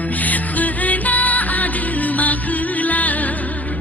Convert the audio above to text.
Khoernar aqduimaf huiqlar-eu.